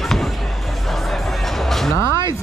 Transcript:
Nice.